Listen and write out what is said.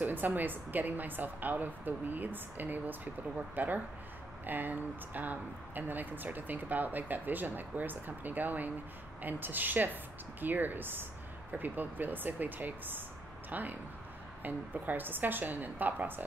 So in some ways, getting myself out of the weeds enables people to work better. And then I can start to think about like that vision, like where's the company going? And to shift gears for people realistically takes time and requires discussion and thought process.